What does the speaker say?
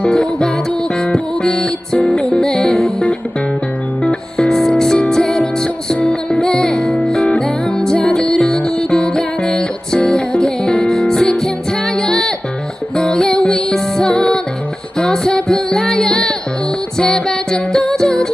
봐도 보기 드무네. 섹시 때론 청순남매 남자들은 울고 가네 유치하게. Sick and tired 너의 위선에 어설픈 liar. 제발 좀 꺼져.